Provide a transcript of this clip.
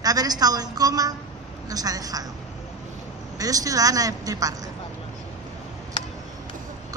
De haber estado en coma, nos ha dejado. Pero es ciudadana de Parla.